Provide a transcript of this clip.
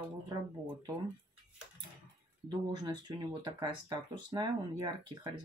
В работу. Должность у него такая статусная. Он яркий, харизматичный.